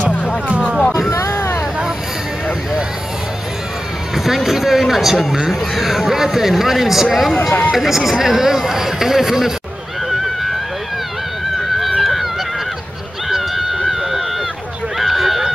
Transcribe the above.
Thank you very much, young man. Right then, my name's John, and this is Heather, and we're from the...